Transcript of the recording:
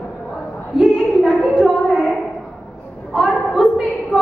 ये एक lucky draw है और उसमें।